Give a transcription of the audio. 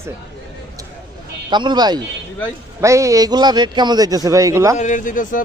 কামরুল ভাই, ভাই এগুলা রেট কেমন যাইতেছে ভাই? এগুলা রেট দিতেছে।